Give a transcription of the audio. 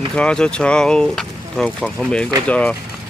ค้าเช้าๆทางฝั่งเขมรก็จะ